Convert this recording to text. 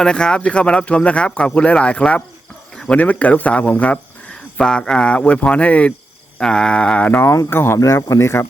นะครับ ที่เข้ามารับชมนะครับ ขอบคุณหลาย ๆ ครับ วันนี้วันเกิดลูกสาวผมครับ ฝากอวยพรให้ น้องข้าวหอมด้วยนะครับคนนี้ครับ